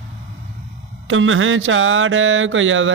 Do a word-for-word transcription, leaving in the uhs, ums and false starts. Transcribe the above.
तुम्हें छाड़ कोई अवर।